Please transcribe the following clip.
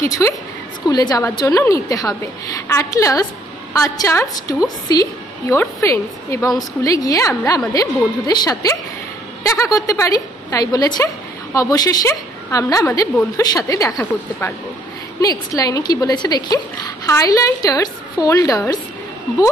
কিছুই স্কুলে যাওয়ার জন্য নিতে হবে। At last a chance to see your friends, এবং স্কুলে গিয়ে আমরা আমাদের বন্ধুদের সাথে দেখা করতে পারি। তাই বলেছে অবশেষে আমরা আমাদের বন্ধুর সাথে দেখা করতে পারবো। নেক্সট লাইনে কি বলেছে দেখি। Highlighters, folders,